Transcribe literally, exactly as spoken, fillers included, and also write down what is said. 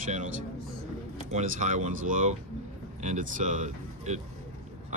Channels. One is high, one's low, and it's uh, it.